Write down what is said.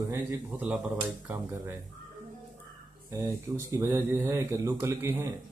हैं जी बहुत लापरवाही काम कर रहे हैं कि उसकी वजह ये है कि लोकल के हैं।